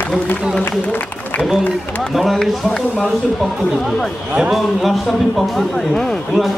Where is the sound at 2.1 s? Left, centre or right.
Centre.